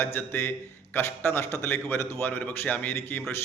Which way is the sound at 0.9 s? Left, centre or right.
Left.